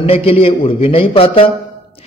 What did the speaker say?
के लिए उड़ भी नहीं पाता।